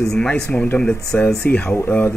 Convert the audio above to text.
Is nice momentum. Let's see how.